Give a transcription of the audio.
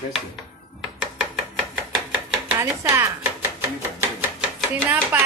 Anisa. Sinapa.